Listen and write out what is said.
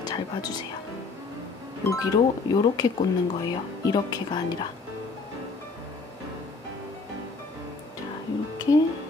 잘 봐주세요. 여기로 요렇게 꽂는 거예요. 이렇게가 아니라. 자, 이렇게.